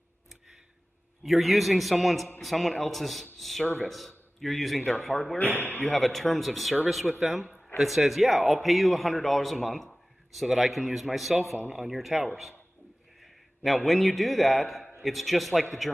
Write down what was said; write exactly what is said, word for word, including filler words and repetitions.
You're using someone's, someone else's service. You're using their hardware. You have a terms of service with them that says, yeah, I'll pay you a hundred dollars a month so that I can use my cell phone on your towers. Now, when you do that, it's just like the German.